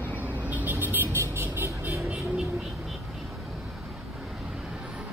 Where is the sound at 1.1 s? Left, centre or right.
Right.